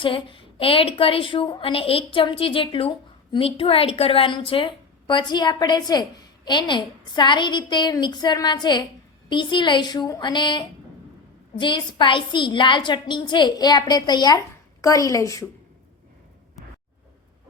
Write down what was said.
છે એડ કરીશું અને 1 ચમચી જેટલું મીઠું એડ કરવાનું છે. પછી આપણે છે એને સારી રીતે મિક્સરમાં છે પીસી લઈશું અને જે સ્પાઇસી લાલ ચટણી છે એ આપણે તૈયાર કરી લઈશું.